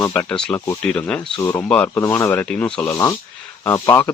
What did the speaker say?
பெட்டல்ஸ்லாம் கொட்டிடுங்க. So ரொம்ப அற்புதமான வெரைட்டின்னு சொல்லலாம். பார்க்க.